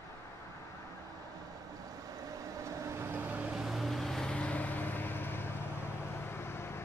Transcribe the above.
(no speech)